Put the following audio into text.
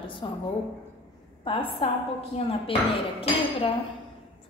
Pessoal, vou passar um pouquinho na peneira aqui pra